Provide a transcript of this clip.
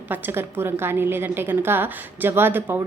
పచ్చకర్పూరం కానీ లేదంటే కనుక జవాద్ పౌడర్.